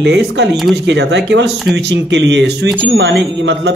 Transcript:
इसका यूज किया जाता है केवल स्विचिंग के लिए। स्विचिंग माने मतलब।